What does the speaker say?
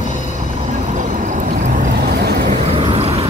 (no speech)